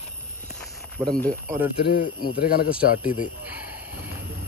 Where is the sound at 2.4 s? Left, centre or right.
Left.